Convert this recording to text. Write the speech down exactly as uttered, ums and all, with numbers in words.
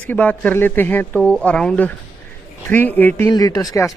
इसकी बात कर लेते हैं तो around three eighteen litres के आसपास।